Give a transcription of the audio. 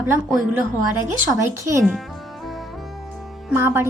ভাবলাম ওইগুলো হওয়ার আগে সবাই খেয়ে নিই। মা বাড়ি।